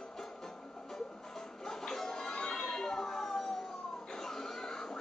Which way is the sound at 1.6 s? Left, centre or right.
Centre.